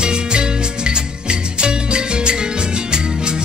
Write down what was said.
(no speech)